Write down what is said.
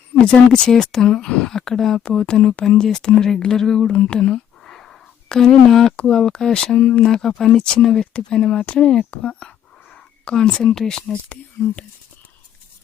నిజానికి చేస్తాను, అక్కడ పోతాను, పని చేస్తాను, రెగ్యులర్గా కూడా ఉంటాను. కానీ నాకు అవకాశం, నాకు ఆ పని ఇచ్చిన వ్యక్తి పైన మాత్రం నేను ఎక్కువ కాన్సన్ట్రేషన్ అయితే ఉంటుంది.